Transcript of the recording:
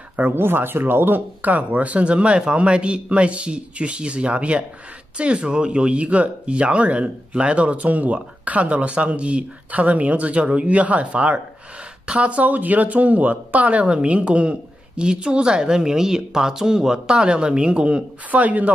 而无法去劳动干活，甚至卖房卖地卖妻去吸食鸦片。这时候有一个洋人来到了中国，看到了商机，他的名字叫做约翰·法尔。他召集了中国大量的民工，以猪仔的名义把中国大量的民工贩运到。